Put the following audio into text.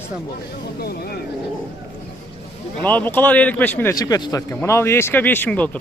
Мына букалар 55 миңден чыгып кетип атат экен. Мына эшикке 5000 болуп тур.